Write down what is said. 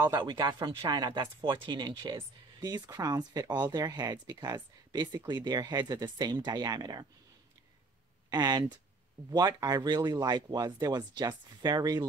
That we got from China, that's 14 inches. These crowns fit all their heads because basically their heads are the same diameter. And what I really like was there was just very